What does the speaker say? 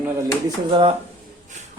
আপনারা লেডিসের যারা।